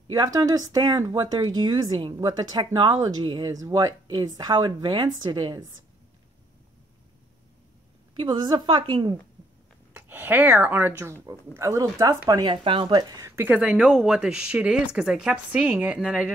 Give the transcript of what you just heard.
You have to understand what they're using, what the technology is, how advanced it is. People, this is a fucking hair on a little dust bunny I found, but because I know what this shit is, because I kept seeing it and then I didn't.